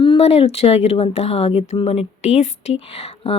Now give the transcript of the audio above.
ತುಂಬಾ ರುಚಿಯಾಗಿರುವಂತಹ ಹಾಗೆ ತುಂಬಾ ಟೇಸ್ಟಿ.